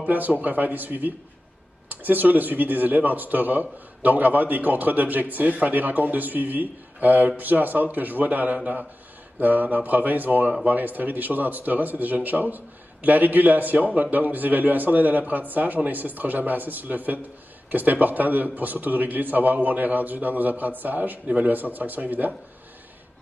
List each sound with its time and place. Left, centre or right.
0.4 s speech: right